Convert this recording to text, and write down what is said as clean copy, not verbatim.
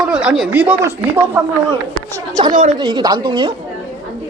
아니 위법한 걸 촬영하는데 이게 난동이에요?